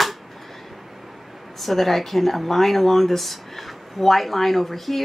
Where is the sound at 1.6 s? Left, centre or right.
Centre.